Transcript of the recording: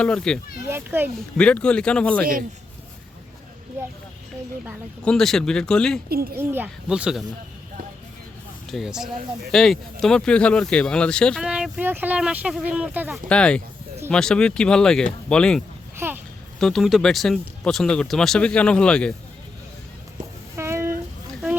খেলোয়াড় কে? বিরাট কোহলি। বিরাট কোহলি কেন ভালো লাগে? বিরাট কোহলি ভালো। কোন দেশের বিরাট কোহলি? ইন্ডিয়া। বলছো কেন? ঠিক আছে। এই, তোমার প্রিয় খেলোয়াড় কে বাংলাদেশের? আমার প্রিয় খেলোয়াড় মাশরাফি বিন মুর্তজা। তাই? মাশরাফির কি ভালো লাগে? বোলিং? হ্যাঁ। তো তুমি তো ব্যাটসম্যান পছন্দ করতো, মাশরাফি কেন ভালো লাগে? উনি।